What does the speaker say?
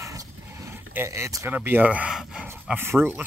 It's going to be a fruitless.